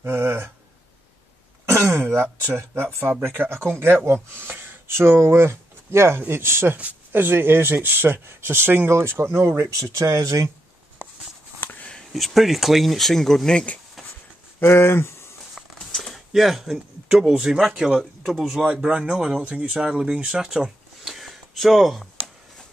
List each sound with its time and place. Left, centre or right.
0.0 s speech: right
1.7 s throat clearing: right
2.4 s speech: right
6.2 s speech: right
6.8 s speech: right
11.6 s a sound: left
12.1 s speech: centre
14.6 s speech: left
15.8 s a sound: centre
16.3 s speech: centre
19.4 s speech: right; by 22.0 s centre